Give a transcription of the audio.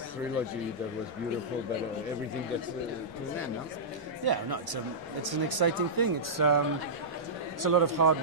Trilogy that was beautiful, but everything that's to an end, no? Yeah, no, it's an exciting thing. It's a lot of hard